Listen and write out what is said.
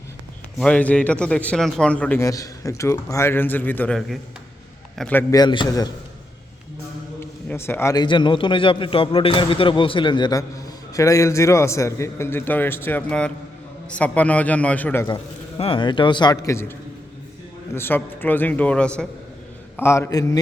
ভাই, যে এটা তো দেখছিলেন ফ্রন্ট লোডিংয়ের একটু হাই রেঞ্জের ভিতরে আর কি, 1,42,000, ঠিক আছে। আর এই যে নতুন, এই যে আপনি টপ লোডিংয়ের ভিতরে বলছিলেন যেটা, সেটা এলজিরও আছে আর কি। এলজিটাও এসছে আপনার 56,900 টাকা। হ্যাঁ, এটা হচ্ছে 8 কেজির, সব ক্লোজিং ডোর আছে। আর এর।